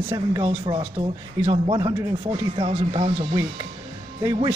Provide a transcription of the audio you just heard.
7 goals for Arsenal. He's on £140,000 a week. They wish.